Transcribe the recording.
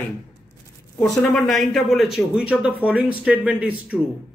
Question number 9টা বলেছে, which of the following statement is true?